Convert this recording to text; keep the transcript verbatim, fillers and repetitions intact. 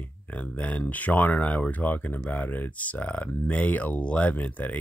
And then Sean and I were talking about it. It's uh, May eleventh at